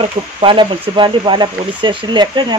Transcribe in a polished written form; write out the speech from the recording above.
Pala municipality, Pala police സ്റ്റേഷനിലൊക്കെ ഞാൻ.